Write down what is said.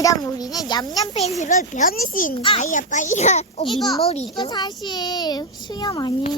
그럼 우리는 얌얌 펫으로 변신. 파이어 파이어. 민머리죠. 이거 사실 수염 아니에요.